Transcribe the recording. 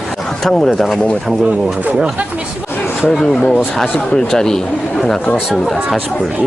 흙탕물에다가 몸을 담그는 것 같고요. 저희도 뭐 40불짜리 하나 끊었습니다. 40불.